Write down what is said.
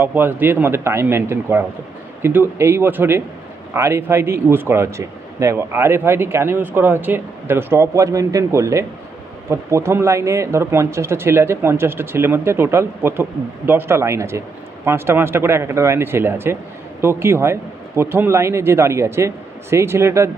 Watch দিয়ে তোমাদের time maintain করা হতো, কিন্তু এই বছরে আরএফআইডি ইউজ করা হচ্ছে। দেখো, আরএফআইডি কেন ইউজ করা হচ্ছে? দেখো, stop watch maintain করলে প্রথম লাইনে ধরো 50টা ছেলে আছে, 50টা ছেলের মধ্যে টোটাল প্রথম 10টা লাইন আছে, পাঁচটা পাঁচটা করে এক একটা লাইনে ছেলে আছে। তো কী হয়, প্রথম লাইনে যে দাঁড়িয়ে আছে সেই ছেলেটা।